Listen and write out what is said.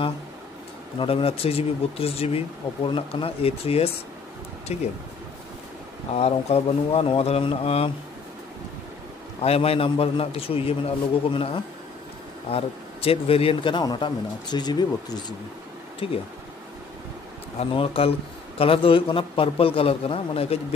ᱱᱚᱰᱮ ᱢᱮᱱᱟᱜᱼᱟ 3 GB 32 GB, Oppo ᱨᱮᱱᱟᱜ ᱠᱟᱱᱟ A3s, ᱴᱷᱤᱠ ᱜᱮᱭᱟ᱾ ᱟᱨ ᱚᱱᱠᱟ ᱫᱚ ᱵᱟᱹᱱᱩᱜᱼᱟ᱾ ᱱᱚᱣᱟ ᱫᱷᱟᱨᱮ ᱢᱮᱱᱟᱜᱼᱟ IMEI number ᱨᱮᱱᱟᱜ ᱠᱤᱪᱷᱩ ᱤᱭᱟᱹ ᱢᱮᱱᱟᱜᱼᱟ, ᱞᱳᱜᱳ ᱠᱚ ᱢᱮᱱᱟᱜᱼᱟ, ᱟᱨ ᱪᱮᱫ ᱵᱷᱮᱨᱤᱭᱮᱱᱴ ᱠᱟᱱᱟ ᱚᱱᱟᱴᱟᱜ ᱢᱮᱱᱟᱜᱼᱟ, 3 GB 32 GB, ᱴᱷᱤᱠ ᱜᱮᱭᱟ᱾ ᱟᱨ ᱱᱚᱣᱟ ᱠᱟᱞᱟᱨ ᱫᱚ ᱦᱩᱭᱩᱜ ᱠᱟᱱᱟ ᱯᱟᱨᱯᱚᱞ ᱠᱟᱞᱟᱨ ᱠᱟᱱᱟ, ᱢᱟᱱᱮ ᱠᱟᱹᱡ।